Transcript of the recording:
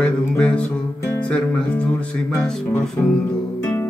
Puede un beso ser más dulce y más profundo.